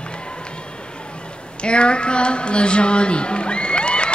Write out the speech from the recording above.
Erica Lajani.